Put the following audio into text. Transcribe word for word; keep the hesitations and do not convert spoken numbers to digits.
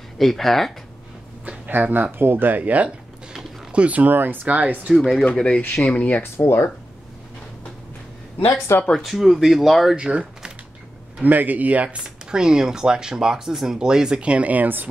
A pack. Have not pulled that yet. Includes some Roaring Skies too. Maybe I'll get a Shaymin E X full art. Next up are two of the larger Mega E X Premium Collection boxes in Blaziken and